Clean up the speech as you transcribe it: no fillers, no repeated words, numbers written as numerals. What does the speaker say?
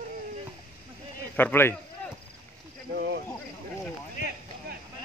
Fair play.